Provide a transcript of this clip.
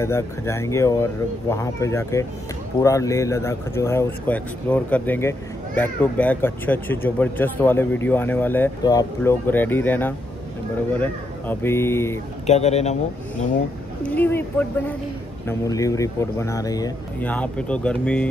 लद्दाख जाएंगे और वहाँ पे जाके पूरा लेह लद्दाख जो है उसको एक्सप्लोर कर देंगे। Back to back अच्छे अच्छे ज़बरदस्त वाले वीडियो आने वाले हैं, तो आप लोग रेडी रहना, बरोबर है। अभी क्या करें नमू? नमू लीव रिपोर्ट बना रही है। नमू लीव रिपोर्ट बना रही है। यहाँ पे तो गर्मी।